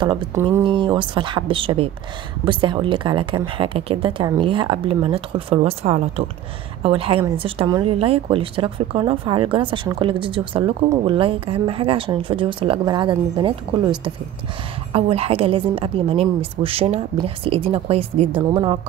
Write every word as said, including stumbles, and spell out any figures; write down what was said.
طلبت مني وصفه لحب الشباب. بصي هقول لك على كام حاجة كده تعمليها قبل ما ندخل في الوصفة على طول. أول حاجة ما تنسوش تعملوا لي like والاشتراك في القناة وفعلوا الجرس عشان كل جديد يوصل لكم، وال like اهم حاجة عشان الفيديو يوصل لأكبر عدد من البنات وكله يستفيد. أول حاجة لازم قبل ما نلمس وشنا بنغسل ايدينا كويس جدا وبنعقم.